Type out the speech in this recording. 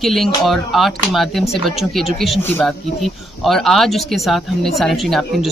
Skilling और art के माध्यम से बच्चों की एजुकेशन की बात की थी और आज उसके साथ हमने सैनिटरी नैपकिन।